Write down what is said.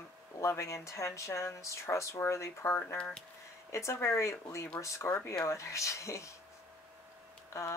Loving intentions, trustworthy partner. It's a very Libra Scorpio energy.